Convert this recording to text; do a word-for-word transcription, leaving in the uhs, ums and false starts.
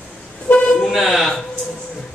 Una.